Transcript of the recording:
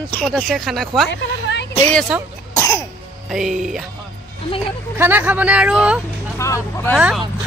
Spot আছে খানা খোৱা। এইয়া চাওক, এইয়া খানা খাবনে আৰু? হা?